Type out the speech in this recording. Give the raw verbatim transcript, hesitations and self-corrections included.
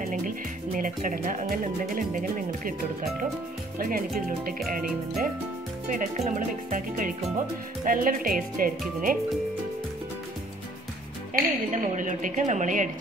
അല്ലെങ്കിൽ നിലക്കടല അങ്ങനെ എന്തെങ്കിലും ഉണ്ടെങ്കിൽ നിങ്ങൾക്ക് ഇട്ട് കൊടുക്കാം കേട്ടോ. അത് ഞാനിപ്പോൾ ഇതിലോട്ടേക്ക് ആഡ് ചെയ്യുന്നുണ്ട്. അപ്പോൾ ഇടയ്ക്ക് നമ്മൾ മിക്സാക്കി കഴിക്കുമ്പോൾ നല്ലൊരു ടേസ്റ്റ് ആയിരിക്കും ഇതിന്. ഇനി ഇതിന്റെ മുകളിലോട്ടേക്ക് നമ്മൾ ഈ അടിച്ച്